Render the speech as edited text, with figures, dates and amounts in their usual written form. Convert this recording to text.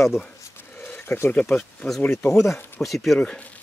Как только позволит погода, после первых.